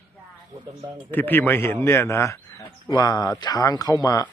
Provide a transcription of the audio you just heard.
ที่พี่มาเห็นเนี่ยนะ ว่าช้างเข้ามา